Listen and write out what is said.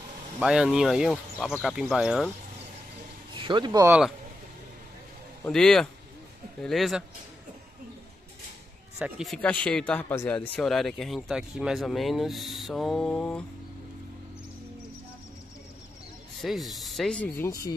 Baianinho aí, um papa capim baiano. Show de bola. Bom dia. Beleza? Isso aqui fica cheio, tá, rapaziada? Esse horário aqui a gente tá aqui mais ou menos são 6h20.